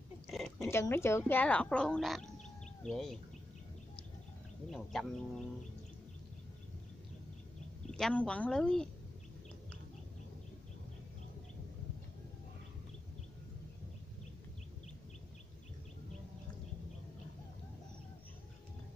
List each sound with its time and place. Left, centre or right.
0.6 s speech: centre
2.2 s a sound: left
2.8 s speech: centre
4.6 s speech: centre
7.9 s speech: centre